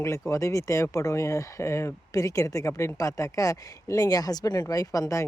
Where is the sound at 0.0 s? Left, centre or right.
Left.